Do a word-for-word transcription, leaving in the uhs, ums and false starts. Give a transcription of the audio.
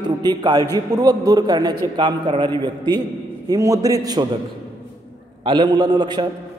त्रुटी काळजीपूर्वक दूर करण्याचे काम करणारी व्यक्ती ही मुद्रित शोधक. आलं मुलांना लक्षात?